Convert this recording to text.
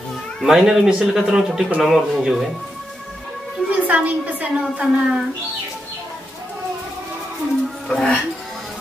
Mahina re misa leka torang chuti ko namo redo hujuwe. Imin saning pe seno tana.